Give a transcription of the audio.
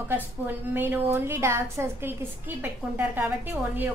ఒక స్పూన్. మీరు only dark సర్కిల్కి పెట్టుకుంటారు కాబట్టి ఓన్లీ.